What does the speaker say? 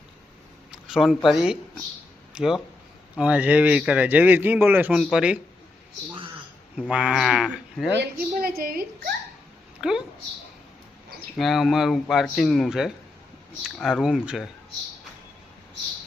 સોનપરી જો, અમે જેવી કરે. જેવી કી બોલે સોનપરી? વાહ. કોયલ કી બોલે જયવીર? આ અમારું પાર્કિંગનું છે, આ રૂમ છે.